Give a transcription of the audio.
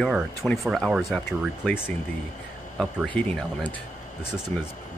We are 24 hours after replacing the upper heating element. The system is